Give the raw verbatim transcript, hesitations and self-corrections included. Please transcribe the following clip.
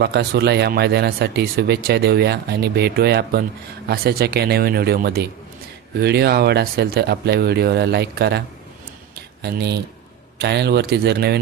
बकासूरला ह्या मैदानासाठी शुभेच्छा देऊया आणि भेटूया आपण अशाच एका नवीन व्हिडिओमध्ये. व्हिडिओ आवड असेल तर आपल्या व्हिडिओला लाईक करा आणि चॅनलवरती जर नवीन.